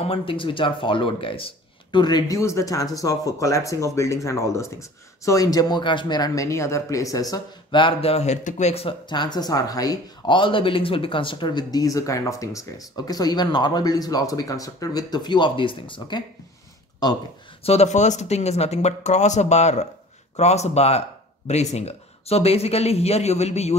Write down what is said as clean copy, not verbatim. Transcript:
Common things which are followed, guys, to reduce the chances of collapsing of buildings and all those things. So in Jammu Kashmir and many other places where the earthquakes chances are high, all the buildings will be constructed with these kind of things, guys. Okay, so even normal buildings will also be constructed with a few of these things. Okay. Okay, so the first thing is nothing but crossbar bracing. So basically here you will be